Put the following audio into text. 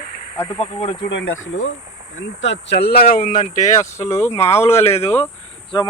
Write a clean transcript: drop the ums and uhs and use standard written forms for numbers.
అటుపక్క కూడా చూడండి, అసలు ఎంత చల్లగా ఉందంటే అసలు మామూలుగా లేదు. సో.